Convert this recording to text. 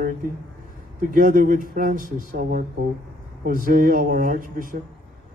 Together with Francis, our Pope, Jose, our Archbishop,